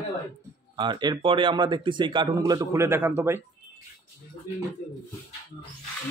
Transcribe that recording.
আর এরপরে আমরা দেখতেছি এই কার্টুনগুলো একটু খুলে দেখান তো ভাই।